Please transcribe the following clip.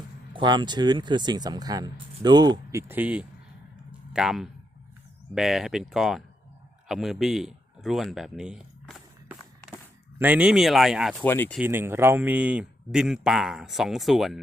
ความชื้นคือสิ่งสำคัญ ดูอีกที กำ แบให้เป็นก้อน เอามือบี้ร่วนแบบนี้ ในนี้มีอะไรอ่ะทวนอีกทีหนึ่งเรามีดินป่าสองส่วน